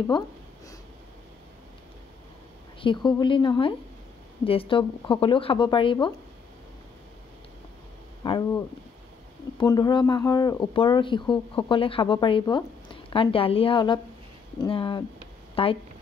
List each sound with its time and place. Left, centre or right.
2.8 s speech: centre
8.2 s speech: centre